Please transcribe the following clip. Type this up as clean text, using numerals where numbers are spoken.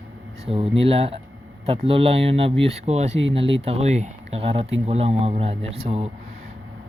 So nila tatlo lang yung na-views ko kasi nalate ako eh. Kakarating ko lang, mga brother. So.